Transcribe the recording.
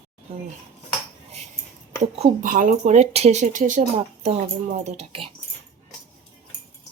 তো খুব ভালো করে ঠেসে ঠেসে মাখতে হবে ময়দাটাকে।